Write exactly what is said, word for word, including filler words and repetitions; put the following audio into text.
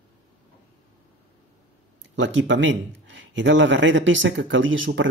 L'equipament era la darrera peça que calia supervisar.